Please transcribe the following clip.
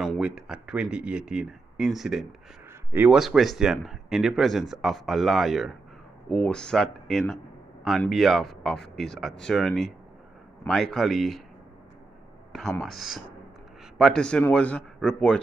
With a 2018 incident. He was questioned in the presence of a lawyer who sat in on behalf of his attorney, Michalea Thomas. Patterson was reported.